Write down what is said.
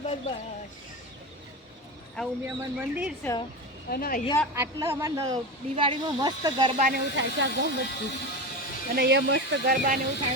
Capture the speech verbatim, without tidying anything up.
બસ બસ, આ ઉમિયામાન મંદિર છે અને અહીંયા આટલા અમારે દિવાળીમાં મસ્ત ગરબા ને એવું થાય છે. આ બહુ બધું અને અહીંયા મસ્ત ગરબા ને એવું થાય.